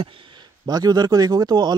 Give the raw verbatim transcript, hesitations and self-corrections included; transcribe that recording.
बाकी उधर को देखोगे तो।